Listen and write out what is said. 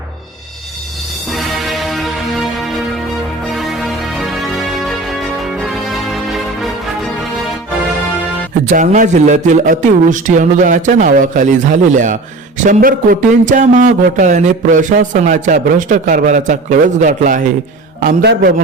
जालना जिल्ह्यातील अतिवृष्टी अनुदानाच्या नावाखाली झालेल्या 100 कोटींच्या महाघोटाळ्याने प्रशासनाच्या भ्रष्ट कारभाराचा कळस गाठला आहे. आमदार बबन.